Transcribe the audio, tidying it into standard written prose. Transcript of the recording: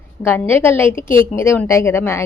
ఇంకా అందరి కళ్ళు అయితే కేక్ మీదే ఉంటాయి కదా.